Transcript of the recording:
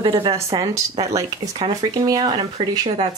A bit of a scent that like is kind of freaking me out, and I'm pretty sure that's